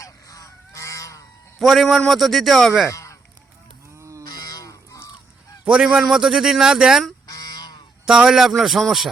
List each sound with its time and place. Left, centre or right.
0.0 s goose: left
1.5 s a man's voice: centre
2.9 s honk: left
3.9 s livestock: right
4.3 s goose: left
5.6 s speech: centre
7.3 s a sound: left
8.0 s a man's voice: centre